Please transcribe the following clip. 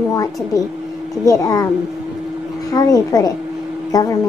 Want to get, how do you put it, government.